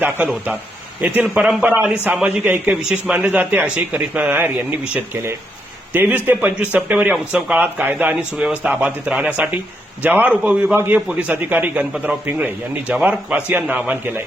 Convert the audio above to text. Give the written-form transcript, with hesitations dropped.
दाखल होतात. येथील परंपरा आणि सामाजिक ऐक्य विशेष मानले जाते, असे करिश्मा नायर यांनी विशद केले. 23 ते 25 सप्टेंबर या उत्सव काळात कायदा आणि सुव्यवस्था अबाधित राहण्यासाठी जव्हार उपविभागीय पोलीस अधिकारी गणपतराव पिंगळे यांनी जव्हार वासियांना आवाहन केलंय.